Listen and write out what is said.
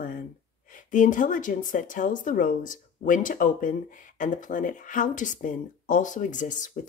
Plan. The intelligence that tells the rose when to open and the planet how to spin also exists within.